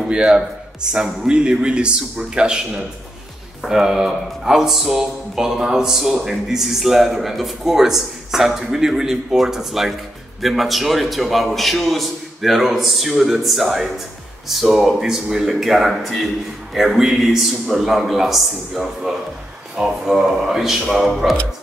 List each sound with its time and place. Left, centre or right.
0.1 s a man's voice: centre